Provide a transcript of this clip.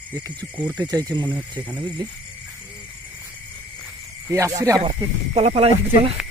এ কিছু করতে চাইছে মনে হচ্ছে এখানে, বুঝলি? এই আসছে রে আবার, পালা পালা, এদিকে পালা।